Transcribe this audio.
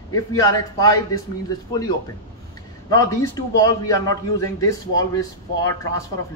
If we are at 5, this means it's fully open. Now these two valves we are not using. This valve is for transfer of